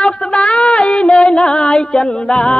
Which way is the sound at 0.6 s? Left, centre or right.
Centre.